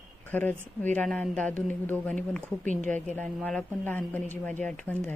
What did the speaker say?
खरंच विराना आणि दादूनी दोघांनी पण खूप एन्जॉय केला आणि मला पण लहानपणीची माझी आठवण झाली.